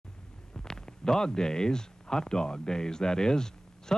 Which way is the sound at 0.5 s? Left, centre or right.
Centre.